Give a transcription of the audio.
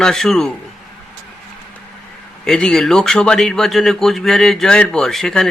শুরু। এদিকে লোকসভা নির্বাচনে কোচবিহারের জয়ের পর সেখানে